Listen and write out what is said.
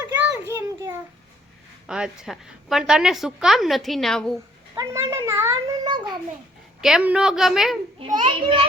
કેવો ગેમ થયો? અચ્છા, પણ તને શું કામ નથી નાવું? પણ મને નાવાનું ન ગમે. કેમ ન ગમે? 2 દિવસ.